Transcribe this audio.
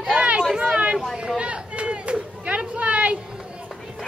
Hey, come on. Gotta play.